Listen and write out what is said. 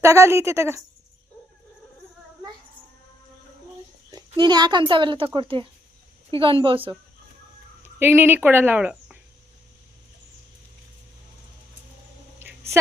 ತಗ ಲೀತಿ ತಗ. ನೀನು ಯಾಕಂತವೆಲ್ಲ ತಗೊಡ್ತೀಯ? ಈಗ ಅನ್ಭವಿಸು. ಈಗ ನಿನಗೆ ಕೊಡಲ್ಲ ಅವಳು.